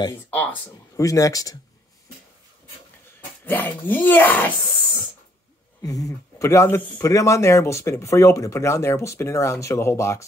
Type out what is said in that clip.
He's awesome. Who's next? Then yes! Put it on there and we'll spin it. Before you open it, put it on there. We'll spin it around and show the whole box.